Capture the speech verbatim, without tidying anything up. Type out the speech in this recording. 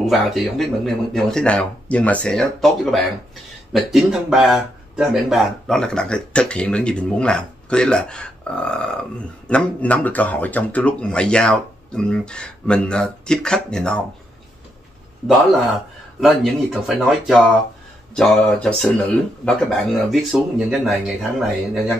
Vào thì không biết mình như thế nào, nhưng mà sẽ tốt cho các bạn là chín tháng ba tới hai mươi tháng ba, đó là các bạn có thể thực hiện những gì mình muốn làm, có nghĩa là uh, nắm nắm được cơ hội trong cái lúc ngoại giao, mình uh, tiếp khách này nọ. Đó là đó là những gì cần phải nói cho cho cho xử nữ đó. Các bạn viết xuống những cái này, ngày tháng này.